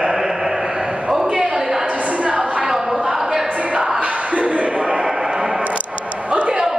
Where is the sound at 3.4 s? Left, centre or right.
Right.